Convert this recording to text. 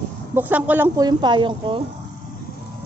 Buksan ko lang po yung payong ko.